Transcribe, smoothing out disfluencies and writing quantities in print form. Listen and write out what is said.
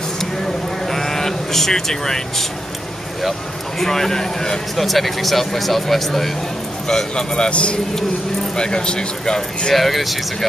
The shooting range. Yep. On Friday. Yeah. It's not technically South by Southwest though. But nonetheless, we may go shoot some guns. Yeah, we're going to shoot some guns.